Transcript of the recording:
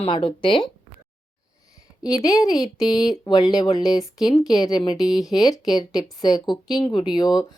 ಮಾಡುತ್ತೆ. ಇದೇ ರೀತಿ ಒಳ್ಳೆ ಒಳ್ಳೆ skin care remedy, hair care tips, cooking video.